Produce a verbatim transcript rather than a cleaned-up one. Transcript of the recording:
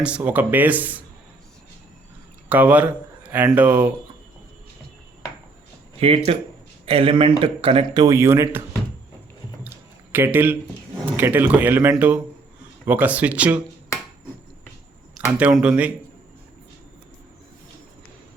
ఒక base cover and heat element connective unit, kettle, కెటిల్కు element, ఒక switch, అంతే ఉంటుంది.